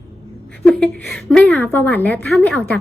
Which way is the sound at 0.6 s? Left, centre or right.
Centre.